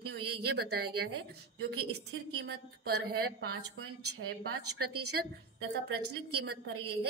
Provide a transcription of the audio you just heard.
हुई है ये बताया गया है, जो कि स्थिर कीमत पर है 5.65% तथा प्रचलित कीमत पर ये है।